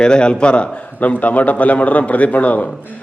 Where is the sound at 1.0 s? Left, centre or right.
Left.